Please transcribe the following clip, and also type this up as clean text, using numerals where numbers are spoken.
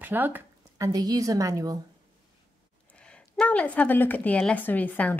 Plug and the user manual. Now let's have a look at the Elessary sound